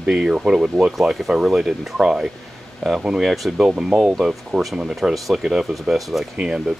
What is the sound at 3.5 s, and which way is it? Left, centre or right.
Speech, centre.